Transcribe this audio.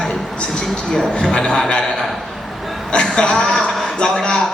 ฉันขี้เกียจ อ่ะได้ได้ได้ได้ รอบหน้า